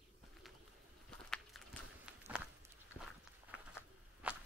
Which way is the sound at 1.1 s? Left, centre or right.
Centre.